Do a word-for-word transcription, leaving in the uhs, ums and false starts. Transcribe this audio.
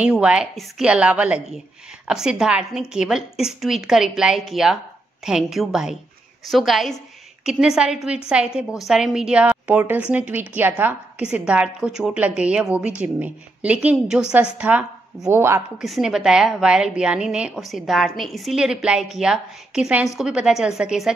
हुआ है, इसके अलावा लगी है। अब सिद्धार्थ ने केवल इस ट्वीट का रिप्लाई किया, thank you भाई। सो गाइज, कितने सारे ट्वीट्स आए थे, बहुत सारे मीडिया पोर्टल्स ने ट्वीट किया था कि सिद्धार्थ को चोट लग गई है, वो भी जिम में। लेकिन जो सच था वो आपको किसने बताया? वायरल बियानी ने। और सिद्धार्थ ने इसीलिए रिप्लाई किया कि फैंस को भी पता चल सके सच।